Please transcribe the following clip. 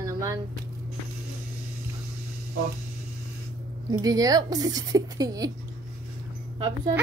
Naman. Oh. Hindi niya ako sa titingin. Sabi sa